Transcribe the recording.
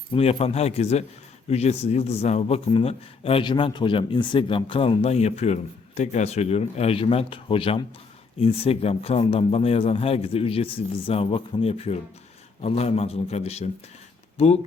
Bunu yapan herkese ücretsiz yıldızname bakımını Ercüment Hocam Instagram kanalından yapıyorum. Tekrar söylüyorum, Ercüment Hocam Instagram kanalından bana yazan herkese ücretsiz yıldızname bakımını yapıyorum. Allah'a emanet olun kardeşlerim. Bu